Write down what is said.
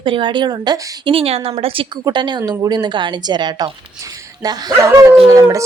പരിപാടികളുണ്ട്. ഇനി ഞാൻ നമ്മുടെ ചിക്കുക്കുട്ടനെ ഒന്നും കൂടി ഒന്ന് കാണിച്ചു തരാം കേട്ടോ. ദാ കിടക്കുന്ന നമ്മുടെ.